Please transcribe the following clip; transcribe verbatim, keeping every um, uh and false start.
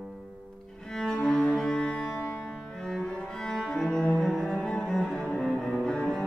(no speech)